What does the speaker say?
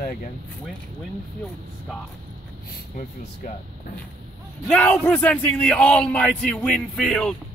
Again. Winfield Scott. Winfield Scott. Now presenting the almighty Winfield.